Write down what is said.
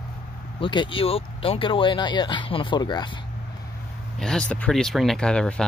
Look at you. Oh, don't get away, not yet. I want a photograph. Yeah, that's the prettiest ringneck I've ever found.